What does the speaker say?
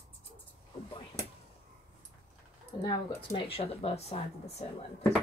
Good boy. And now we've got to make sure that both sides are the same length as